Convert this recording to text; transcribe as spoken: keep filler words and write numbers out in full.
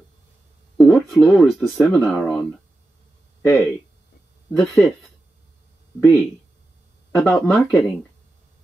What floor is the seminar on? A. The fifth. B. About marketing.